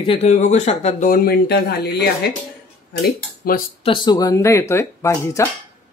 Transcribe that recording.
इथे तुम्ही बघू शकता 2 मिनिटं झालेली आहे आणि मस्त सुगंध येतोय भाजीचा.